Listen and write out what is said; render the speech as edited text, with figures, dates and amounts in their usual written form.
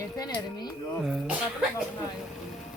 Fener mi? He. Tadına bak yok.